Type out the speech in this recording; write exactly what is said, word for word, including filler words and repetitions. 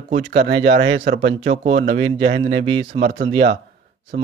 कूच करने जा रहे सरपंचों को नवीन जयहिंद ने भी समर्थन दिया।